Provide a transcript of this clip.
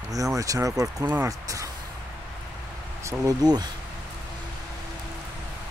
Vediamo se ce n'è qualcun altro. Solo due.